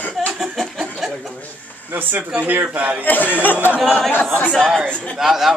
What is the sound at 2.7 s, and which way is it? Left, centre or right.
Speech, right.